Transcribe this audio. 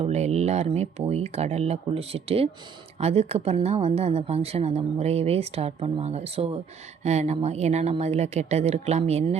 உள்ள எல்லாருமே போய் கடலில் குளிச்சுட்டு அதுக்கப்புறம் தான் வந்து அந்த ஃபங்க்ஷன் அந்த முறையவே ஸ்டார்ட் பண்ணுவாங்க. ஸோ நம்ம ஏன்னா நம்ம இதில் கெட்டது இருக்கலாம், என்ன.